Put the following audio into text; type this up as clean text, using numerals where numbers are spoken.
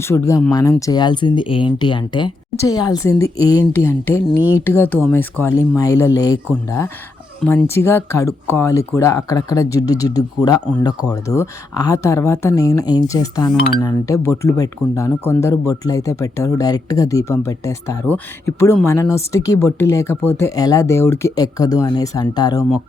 షుడ్గా మనం చేయాల్సింది ఏంటి అంటే నీట్గా తోమేసుకోవాలి, మైల లేకుండా మంచిగా కడుక్కోవాలి కూడా, అక్కడక్కడ జిడ్డు జిడ్డు కూడా ఉండకూడదు. ఆ తర్వాత నేను ఏం చేస్తాను అని అంటే బొట్లు పెట్టుకుంటాను. కొందరు బొట్లు అయితే పెట్టరు, డైరెక్ట్గా దీపం పెట్టేస్తారు. ఇప్పుడు మన నొష్టికి బొట్టు లేకపోతే ఎలా దేవుడికి ఎక్కదు అనేసి అంటారు.